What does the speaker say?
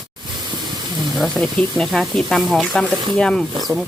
เราใส่พริกนะคะ ที่ตำหอมตำกระเทียมผสม